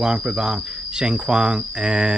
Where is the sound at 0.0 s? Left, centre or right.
Right.